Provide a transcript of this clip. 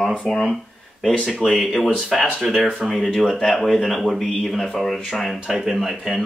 For them. Basically, it was faster there for me to do it that way than it would be even if I were to try and type in my PIN.